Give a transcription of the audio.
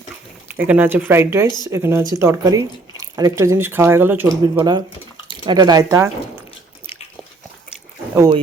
এখানে আছে fried rice, এখানে আছে তরকারি, আরেকটা জিনিস খাওয়া গেল চর্বির বড়া, একটা রায়তা। ওই।